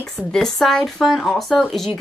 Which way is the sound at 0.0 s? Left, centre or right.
Centre.